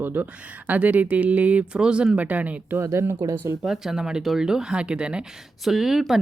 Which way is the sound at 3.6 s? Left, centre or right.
Centre.